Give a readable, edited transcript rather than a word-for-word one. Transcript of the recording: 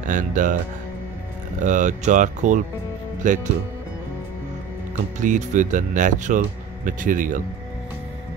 And the charcoal plateau, complete with the natural material.